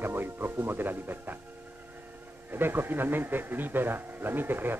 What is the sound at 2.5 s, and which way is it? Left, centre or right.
A man's voice, right.